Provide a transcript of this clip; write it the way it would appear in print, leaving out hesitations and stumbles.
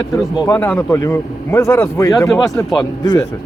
Розмову. Пане Анатолію, ми зараз вийдемо. Я для вас не пан. Дивіться.